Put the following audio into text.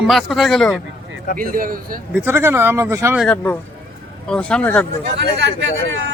মাছ কোথায় গেল? ভিতরে কেন? আমাদের সামনে কাটবো, আমাদের সামনে কাটবো।